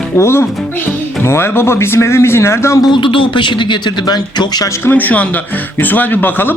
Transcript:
Oğlum, Noel Baba bizim evimizi nereden buldu da o poşeti getirdi? Ben çok şaşkınım şu anda. Yusuf abi, bakalım.